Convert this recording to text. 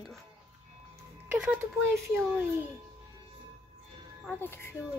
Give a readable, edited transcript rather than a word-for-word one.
Che ha fatto pure i fiori. Guarda che fiori.